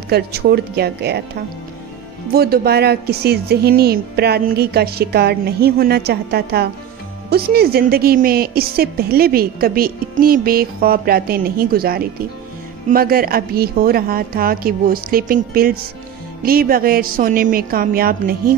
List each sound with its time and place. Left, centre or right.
0.1 s a woman's voice: right